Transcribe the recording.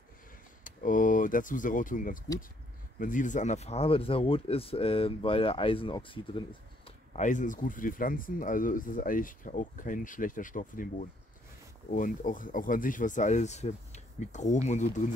Und dazu ist der Rotton ganz gut. Man sieht es an der Farbe, dass er rot ist, weil da Eisenoxid drin ist. Eisen ist gut für die Pflanzen, also ist es eigentlich auch kein schlechter Stoff für den Boden. Und auch an sich, was da alles für Mikroben und so drin